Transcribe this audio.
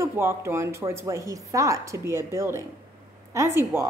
Walked on towards what he thought to be a building. As he walked,